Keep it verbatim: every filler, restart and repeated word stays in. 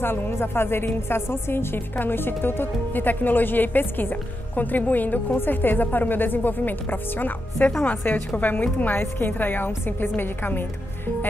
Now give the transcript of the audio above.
Alunos a fazer iniciação científica no Instituto de Tecnologia e Pesquisa, contribuindo com certeza para o meu desenvolvimento profissional. Ser farmacêutico vai muito mais que entregar um simples medicamento. É